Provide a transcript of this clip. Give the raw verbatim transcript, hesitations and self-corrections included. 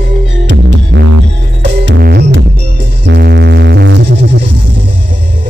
(no speech)